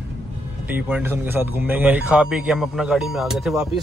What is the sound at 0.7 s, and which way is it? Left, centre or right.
Speech, centre.